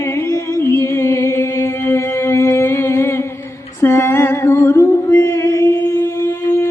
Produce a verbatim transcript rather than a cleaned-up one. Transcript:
சத்குருவே.